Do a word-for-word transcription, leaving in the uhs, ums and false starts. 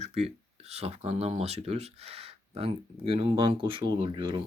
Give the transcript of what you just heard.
Bir safkandan bahsediyoruz. Ben günün bankosu olur diyorum.